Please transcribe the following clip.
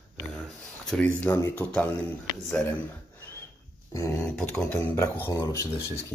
Który jest dla mnie totalnym zerem pod kątem braku honoru przede wszystkim.